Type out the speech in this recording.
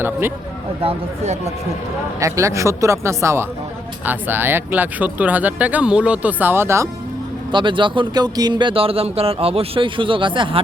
আপনি? দাম হচ্ছে 1,70,000। 1,70,000 আপনার চাওয়া। আচ্ছা, 1,70,000 টাকা মূলত চাওয়া দাম। তবে যখন কেউ কিনবে দরদাম করার অবশ্যই সুযোগ আছে।